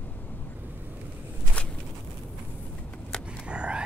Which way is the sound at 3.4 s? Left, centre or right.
Right.